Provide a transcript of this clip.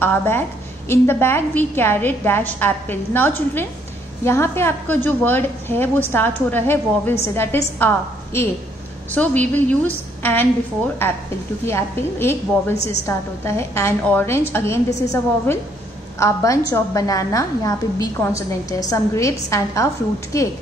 A bag. In the bag we carried dash apple. Now children, यहाँ पे आपका जो वर्ड है वो स्टार्ट हो रहा है वॉवल से, that is a. So we will use an before apple, क्योंकि एप्पल एक वॉवल से स्टार्ट होता है। An orange, again this is a vowel. A bunch of banana, यहाँ पे बी कॉन्सोनेंट है। Some grapes and a fruit cake.